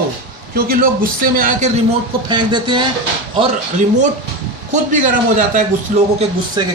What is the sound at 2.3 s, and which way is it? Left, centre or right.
Speech, centre.